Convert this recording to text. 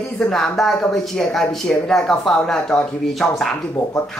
ที่สนามได้ก็ไปเชียร์ใครไปเชียร์ไม่ได้ก็เฝ้าหน้าจอทีวีช่อง 36 ก็